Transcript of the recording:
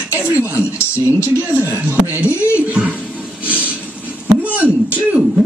Everyone, sing together. Ready? 1, 2.